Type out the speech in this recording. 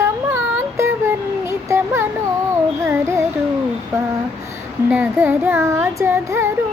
మాంతవర్ణిత మనోహర రూప నగరాజధరు.